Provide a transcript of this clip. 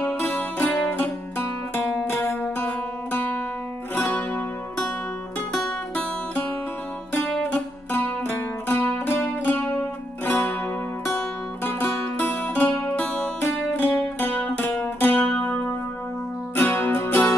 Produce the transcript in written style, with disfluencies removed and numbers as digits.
(no speech)